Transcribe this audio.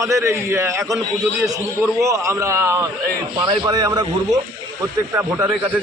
আমাদের এই এখন পুজো দিয়ে শুরু করব। আমরা এই পাড়ায় পাড়ায় আমরা ঘুরবো, প্রত্যেকটা ভোটারের কাছে।